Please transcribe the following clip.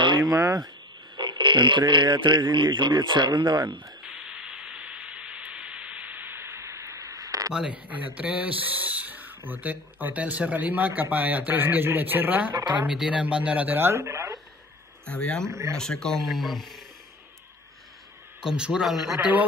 Lima, entrega EA3 Índia Juliet Serra, endavant. Vale, EA3 Hotel Serra Lima cap a EA3 Índia Juliet Serra, transmitint en banda lateral. Aviam, no sé com surt el teu.